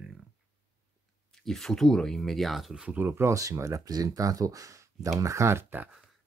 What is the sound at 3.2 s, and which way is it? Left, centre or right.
Speech, right.